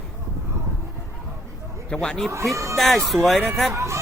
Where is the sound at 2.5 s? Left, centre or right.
Right.